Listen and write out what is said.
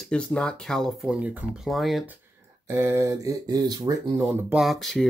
Is not California compliant, and it is written on the box here.